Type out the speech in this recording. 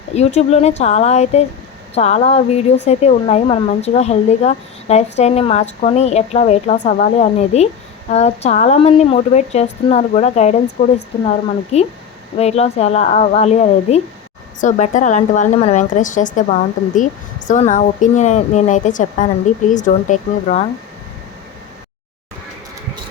యూట్యూబ్లోనే చాలా అయితే చాలా వీడియోస్ అయితే ఉన్నాయి. మనం మంచిగా హెల్తీగా లైఫ్ స్టైల్ని మార్చుకొని ఎట్లా వెయిట్ లాస్ అవ్వాలి అనేది చాలామంది మోటివేట్ చేస్తున్నారు కూడా, గైడెన్స్ కూడా ఇస్తున్నారు మనకి వెయిట్ లాస్ ఎలా అవ్వాలి అనేది. సో బెటర్ అలాంటి వాళ్ళని మనం ఎంకరేజ్ చేస్తే బాగుంటుంది. సో నా ఒపీనియన్ నేనైతే చెప్పానండి. Please don't take me wrong.